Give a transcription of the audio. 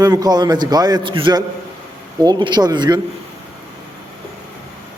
Mukavemeti gayet güzel. Oldukça düzgün.